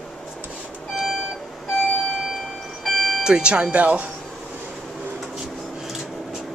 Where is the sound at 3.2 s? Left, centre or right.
Centre.